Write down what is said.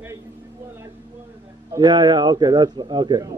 Yeah, okay, that's okay.